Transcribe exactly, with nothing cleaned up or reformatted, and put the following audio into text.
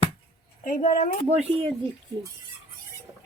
এইবার আমি বসিয়ে দিচ্ছি।